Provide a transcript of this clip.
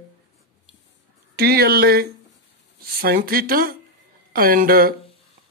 TLA sin theta and